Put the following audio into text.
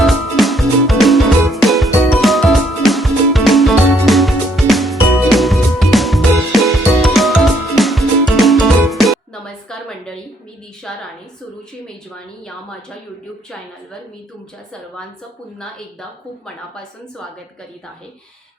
नमस्कार मंडळी, मी दिशा राणे. सुरुची मेजवानी या माझ्या यूट्यूब चॅनलवर मी तुमच्या सर्वांचं पुन्हा एकदा खूप मनापासून स्वागत करीत आहे.